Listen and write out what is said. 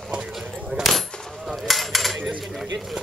I guess when you get to it.